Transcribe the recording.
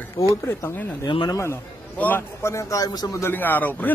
Oo, pre, tangina. Tingnan mo naman, oh. Paano yung kain mo sa madaling araw, pre?